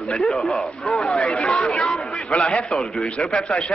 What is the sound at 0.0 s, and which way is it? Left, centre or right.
Speech, centre.